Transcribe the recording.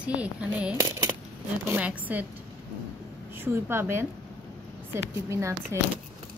এখানে এরকম এক সেট সুই পাবেন, সেফটি পিন আছে।